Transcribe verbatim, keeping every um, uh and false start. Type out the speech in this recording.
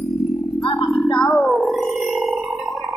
Ah, masih jauh.